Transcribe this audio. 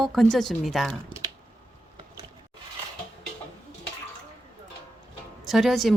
건져줍니다. 절여진